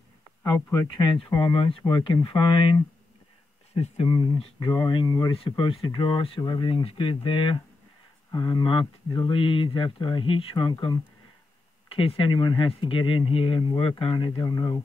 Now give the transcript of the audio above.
Output transformers working fine. System's drawing what it's supposed to draw, so everything's good there. I marked the leads after I heat shrunk them. In case anyone has to get in here and work on it, they'll know.